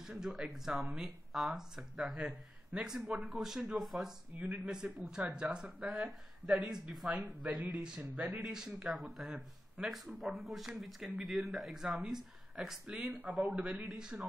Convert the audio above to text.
जो एग्जाम में आ सकता है। Next important question जो फर्स्ट यूनिट में से पूछा जा सकता है, that is define validation. Validation क्या होता है? Next important question which can be there in the exam is explain about the validation.